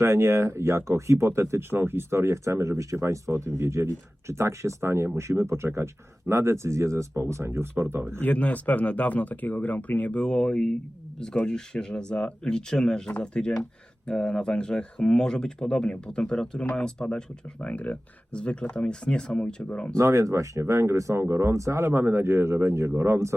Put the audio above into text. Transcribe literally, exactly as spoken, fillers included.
Jako hipotetyczną historię. Chcemy, żebyście Państwo o tym wiedzieli. Czy tak się stanie? Musimy poczekać na decyzję zespołu sędziów sportowych. Jedno jest pewne, dawno takiego Grand Prix nie było i zgodzisz się, że za, liczymy, że za tydzień na Węgrzech może być podobnie, bo temperatury mają spadać, chociaż Węgry zwykle tam jest niesamowicie gorąco. No więc właśnie, Węgry są gorące, ale mamy nadzieję, że będzie gorąco.